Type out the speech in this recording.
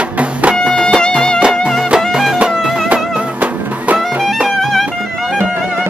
(no speech)